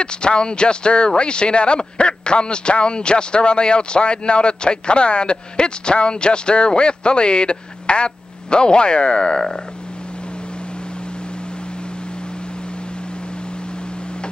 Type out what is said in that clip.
It's Town Jester racing at him. Here comes Town Jester on the outside now to take command. It's Town Jester with the lead at the wire.